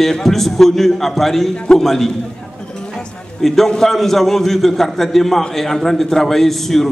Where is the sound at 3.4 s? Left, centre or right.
Centre.